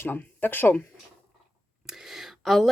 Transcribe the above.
Так що, але.